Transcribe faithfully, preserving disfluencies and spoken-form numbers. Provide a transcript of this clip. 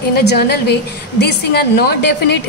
In a general way, these things are not definite.